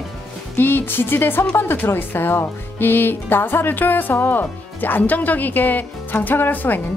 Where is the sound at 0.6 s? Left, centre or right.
Left.